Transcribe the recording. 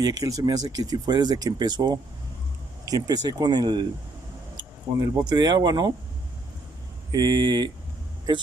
Y aquel se me hace que si fue desde que empezó, que empecé con el bote de agua, ¿no? Estos